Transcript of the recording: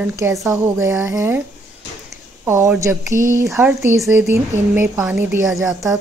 कैसा हो गया है। और जबकि हर तीसरे दिन इनमें पानी दिया जाता।